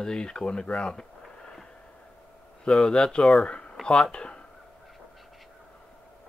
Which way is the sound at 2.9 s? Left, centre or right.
Centre.